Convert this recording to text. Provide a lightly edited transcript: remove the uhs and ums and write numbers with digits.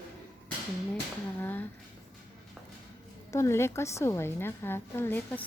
เห็นไหมคะ ต้นเล็กก็สวยนะคะ ต้นเล็กก็